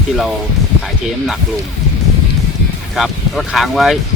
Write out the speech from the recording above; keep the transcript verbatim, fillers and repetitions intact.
ที่เราถ่ายเทน้ำหนักลง นะครับแล้วค้างไว้